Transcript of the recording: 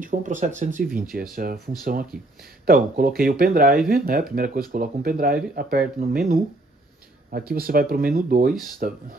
Como para o 720, essa função aqui. Então, coloquei o pendrive, né? Primeira coisa, coloco um pendrive, aperto no menu. Aqui você vai para o menu 2, tá?